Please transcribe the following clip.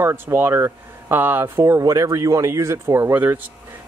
Parts water for whatever you want to use it for, whether it's